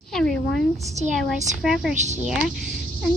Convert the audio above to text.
Hey everyone, it's DIYs Forever here, and